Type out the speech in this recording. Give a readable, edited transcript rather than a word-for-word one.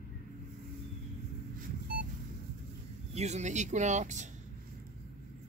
Using the Equinox.